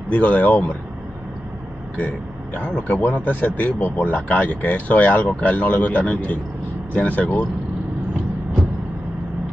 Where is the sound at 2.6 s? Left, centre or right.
Left.